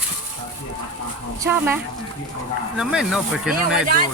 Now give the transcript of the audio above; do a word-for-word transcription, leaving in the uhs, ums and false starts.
ชอบไหม A me no, perché non è dolce.